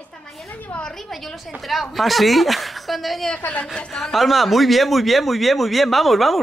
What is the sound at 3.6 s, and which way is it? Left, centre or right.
Speech, centre.